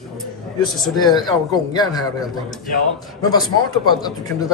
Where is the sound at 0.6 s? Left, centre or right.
Centre.